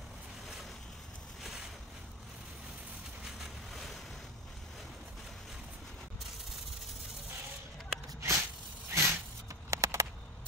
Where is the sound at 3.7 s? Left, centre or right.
Centre.